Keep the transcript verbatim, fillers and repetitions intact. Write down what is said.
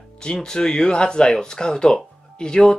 陣痛誘発剤を使うと医療